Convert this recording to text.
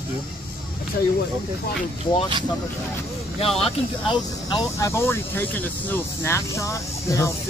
I tell you what, you can probably block some of that. Now I've already taken a little snapshot that I'll